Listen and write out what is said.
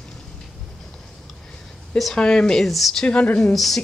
This home is 206.